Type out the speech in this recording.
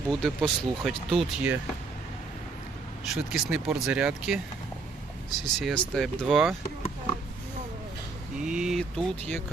Буде послухати. Тут є швидкісний порт зарядки CCS Type 2. І тут є.